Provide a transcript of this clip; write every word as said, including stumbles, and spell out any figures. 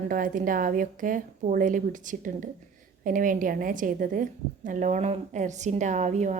അതിന്റെ ആവിയൊക്കെ പൂളയിൽ പിടിച്ചിട്ടുണ്ട്. അതിന് വേണ്ടിയാണ് ചെയ്തത്. നല്ലോണം ഇറച്ചിന്റെ ആവിയും.